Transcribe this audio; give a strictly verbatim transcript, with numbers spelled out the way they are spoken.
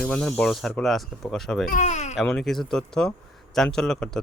নিবন্ধন বড় সার্কুলার আজকে প্রকাশ হবে, এমনই কিছু তথ্য, চাঞ্চল্যকর তথ্য।